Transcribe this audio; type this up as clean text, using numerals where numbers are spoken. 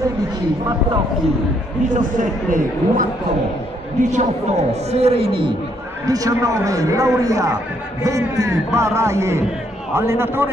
16 Mattocchi, 17 Guatto, 18 Sereni, 19 Lauria, 20 Baraye. Allenatore.